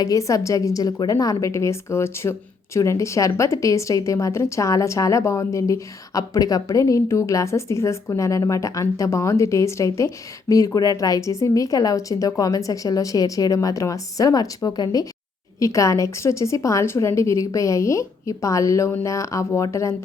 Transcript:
అలాగే సబ్జా గింజలు కూడా నానబెట్టి వేసుకోవచ్చు. చూడండి, షర్బత్ టేస్ట్ అయితే మాత్రం చాలా చాలా బాగుందండి. అప్పటికప్పుడే నేను 2 గ్లాసెస్ తీసేసుకున్నాను అనమాట. అంత బాగుంది టేస్ట్ అయితే. మీరు కూడా ట్రై చేసి మీకు ఎలా వచ్చిందో కామెంట్ సెక్షన్లో షేర్ చేయడం మాత్రం అస్సలు మర్చిపోకండి. ఇక నెక్స్ట్ వచ్చేసి పాలు చూడండి విరిగిపోయాయి. ఈ పాలలో ఉన్న ఆ వాటర్ అంతా.